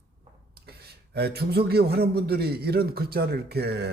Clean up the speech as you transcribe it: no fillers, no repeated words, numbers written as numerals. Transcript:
중소기업 하는 분들이 이런 글자를 이렇게